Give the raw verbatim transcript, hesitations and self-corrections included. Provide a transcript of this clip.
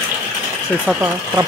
Sei stata tra